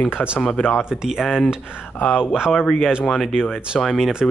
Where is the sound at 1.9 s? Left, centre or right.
Left.